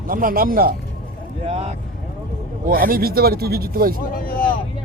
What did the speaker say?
নাম না, নাম না। ও আমি ভিজতে পারি, তুই ভিজতে পারিস না।